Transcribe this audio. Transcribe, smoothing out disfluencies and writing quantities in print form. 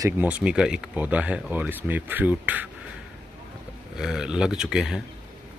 एक मौसमी का एक पौधा है और इसमें फ्रूट लग चुके हैं।